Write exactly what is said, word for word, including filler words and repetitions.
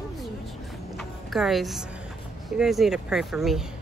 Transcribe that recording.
Guys, you guys need to pray for me.